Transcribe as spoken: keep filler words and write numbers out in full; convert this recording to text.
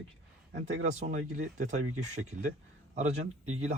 Entegrasyonla ilgili detay bilgi şu şekilde. Aracın ilgili